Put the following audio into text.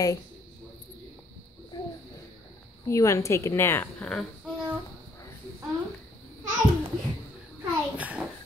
You want to take a nap, huh? No. Hey. Hey.